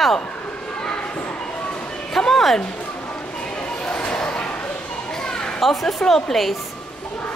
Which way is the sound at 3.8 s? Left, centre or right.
Left.